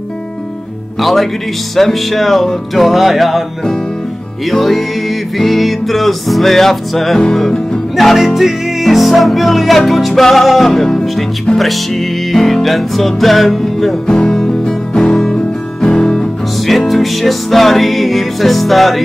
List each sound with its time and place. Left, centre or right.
1.0 s music: centre
4.5 s music: centre
7.9 s music: centre
14.0 s music: centre
16.6 s music: centre